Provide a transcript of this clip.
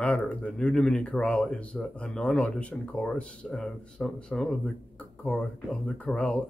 Matter. The New Dominion Chorale is a non-audition chorus. Some of the chorale.